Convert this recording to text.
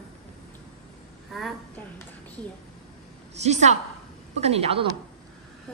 啊，这样屁！洗手，不跟你聊这种。